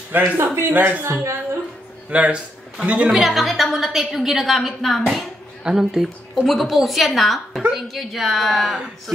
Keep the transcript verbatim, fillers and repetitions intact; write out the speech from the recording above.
Lars, Lars, Lars. Hindi niyo naman. Pinapakita mo na tape yung ginagamit namin. Anong tape? Huwag mo ipopost yan, ha? Thank you, Ja.